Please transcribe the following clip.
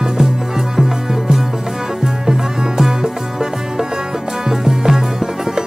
(no speech)